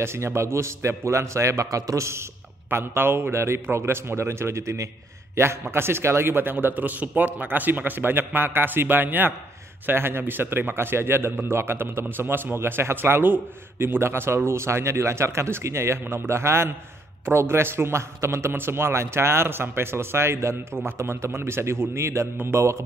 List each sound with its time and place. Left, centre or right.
0.0 s a man's voice: right
2.7 s a man's voice: right